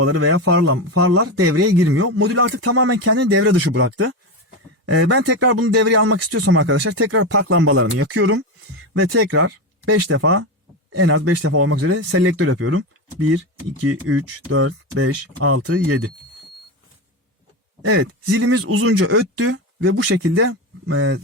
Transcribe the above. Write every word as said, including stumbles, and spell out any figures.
Veya farlar, farlar devreye girmiyor. Modül artık tamamen kendini devre dışı bıraktı. Ee, ben tekrar bunu devreye almak istiyorsam arkadaşlar, tekrar park lambalarını yakıyorum. Ve tekrar beş defa, en az beş defa olmak üzere selektör yapıyorum. bir, iki, üç, dört, beş, altı, yedi. Evet, zilimiz uzunca öttü ve bu şekilde e,